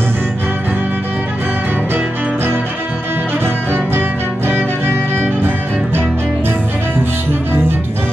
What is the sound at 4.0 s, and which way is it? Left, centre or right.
Music, right.